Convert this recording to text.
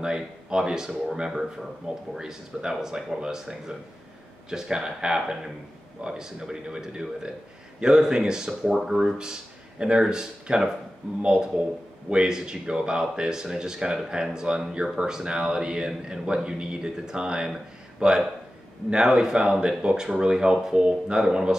Night, obviously we'll remember it for multiple reasons, but that was like one of those things that just kind of happened and obviously nobody knew what to do with it. The other thing is support groups, and there's kind of multiple ways that you go about this, and it just kind of depends on your personality and what you need at the time. But Natalie found that books were really helpful. Neither one of us